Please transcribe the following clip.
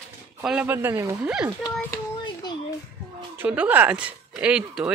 কলা পাতা নেবো। ছোট গাছ, এই তো।